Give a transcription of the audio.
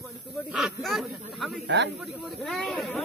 হ্যাঁ?